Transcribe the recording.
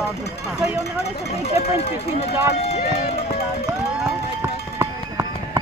So you'll notice a big difference between the dogs today and the dogs tomorrow.